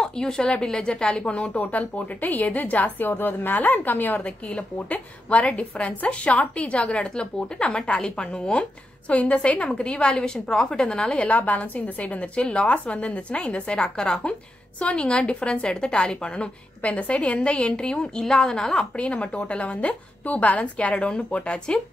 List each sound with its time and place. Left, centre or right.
0.0 s a woman's voice: centre
11.2 s a woman's voice: left; by 18.9 s centre
18.9 s a woman's voice: left